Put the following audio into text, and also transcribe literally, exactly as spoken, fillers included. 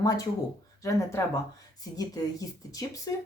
Нема чого. Вже не треба сидіти їсти чіпси.